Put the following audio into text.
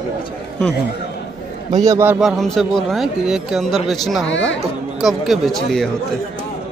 भैया बार बार हमसे बोल रहे हैं कि एक के अंदर बेचना होगा, तो कब के बेच लिए होते।